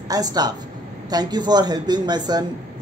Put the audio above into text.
And staff, thank you for helping my son.